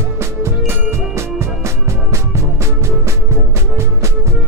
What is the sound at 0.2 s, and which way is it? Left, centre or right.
Music, right.